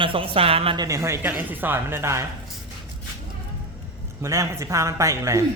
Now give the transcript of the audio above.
สงสารมันเดี๋ยวนี้เฮ้ยจักเอ็นซีซอยมันได้ มื้อแรงพสิพามันไปอีกแหละ